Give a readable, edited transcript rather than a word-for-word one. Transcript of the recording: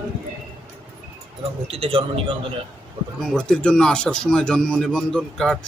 এবং ভর্তিতে জন্ম নিবন্ধনের এবং ভর্তির জন্য আসার সময় জন্ম নিবন্ধন কার্ড।